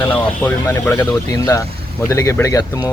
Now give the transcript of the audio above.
ನಾವು ಅಪ್ಪು ಅಭಿಮಾನಿ ಬಳಗದ ವತಿಯಿಂದ ಮೊದಲಿಗೆ ಬೆಳಗ್ಗೆ 10.